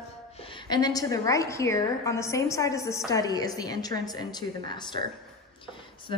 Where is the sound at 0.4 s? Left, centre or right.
Centre.